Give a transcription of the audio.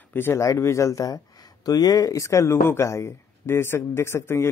पीछे लाइट भी जलता है। तो ये इसका लोगो का है, ये देख सकते हैं ये।